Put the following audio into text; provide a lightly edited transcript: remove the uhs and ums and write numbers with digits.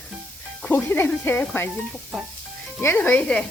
고기 냄새에 관심 폭발. 얘는 왜 이래?